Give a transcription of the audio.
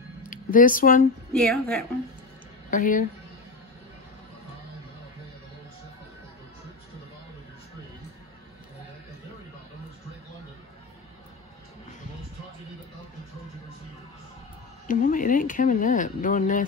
This one? Yeah, that one. Right here? Mama, it ain't coming up doing nothing.